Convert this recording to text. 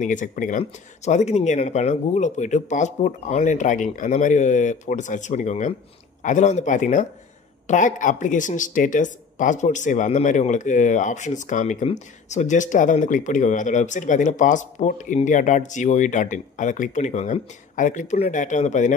நீங்கள் செக் பண்ணிக்கலாம். ஸோ அதுக்கு நீங்கள் என்ன பண்ணலாம், கூகுளில் போய்ட்டு passport online tracking அந்த மாதிரி போட்டு சர்ச் பண்ணிக்கோங்க. அதில் வந்து பார்த்தீங்கன்னா track application status passport Seva அந்த மாதிரி உங்களுக்கு ஆப்ஷன்ஸ் காமிக்கும். ஸோ ஜஸ்ட் அதை வந்து கிளிக் பண்ணிக்கோங்க. அதோட வெப்சைட் பார்த்தீங்கன்னா passportindia.gov.in அதை கிளிக் பண்ணிக்கோங்க. அதை கிளிக் பண்ண டேட்டா வந்து பார்த்தீங்கன்னா